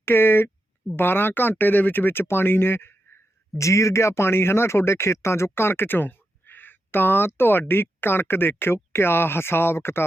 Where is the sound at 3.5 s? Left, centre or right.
Left.